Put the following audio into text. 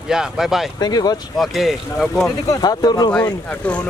Ya, bye bye. Thank you, Coach. Oke, welcome. Hatur nuhun. Hatur nuhun.